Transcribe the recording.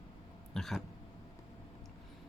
นะครับ